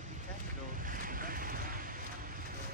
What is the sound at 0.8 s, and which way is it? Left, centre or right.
Vehicle, right.